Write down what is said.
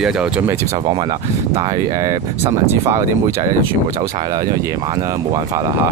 咧就準備接受訪問啦，但係新聞之花嗰啲妹仔咧就全部走晒啦，因為夜晚啦冇辦法啦嚇。